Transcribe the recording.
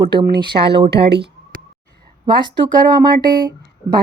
કુટુંબની શાલ ઓઢાડી. વાસ્તુ કરવા માટે.